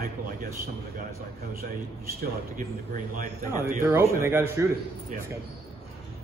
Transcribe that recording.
Michael, I guess some of the guys like Jose, you still have to give them the green light if they get the No, they're open. They got to shoot it. Yeah.